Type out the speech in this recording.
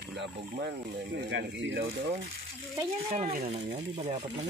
Bulabog man, may ilaw doon. Isa lang kinanang yan, di ba dapat lang?